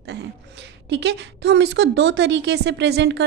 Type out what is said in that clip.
है। ठीक है, तो हम इसको दो तरीके से प्रेजेंट कर।